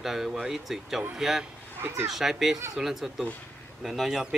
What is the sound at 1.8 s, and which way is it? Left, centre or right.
Speech, right.